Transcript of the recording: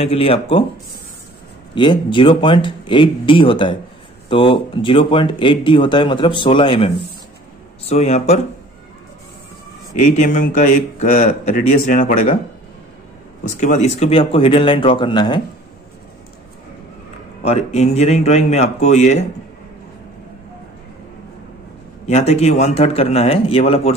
के लिए आपको ये 0.8D होता है, तो 0.8D होता है मतलब 16 mm। सो यहाँ पर 8 mm का एक रेडियस लेना पड़ेगा। उसके बाद इसको भी आपको hidden line draw करना है और इंजीनियरिंग ड्राइंग में आपको ये यहाँ तक कि 1/3 करना है, ये वाला पोर्शन।